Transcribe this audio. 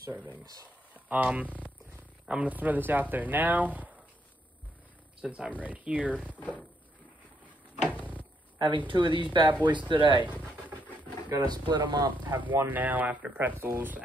Servings. I'm gonna throw this out there now, since I'm right here. Having two of these bad boys today. Gonna split them up, have one now after pretzels.